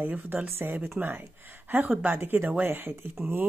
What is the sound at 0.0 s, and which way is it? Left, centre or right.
Speech, right.